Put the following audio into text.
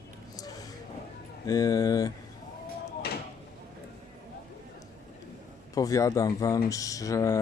Powiadam wam, że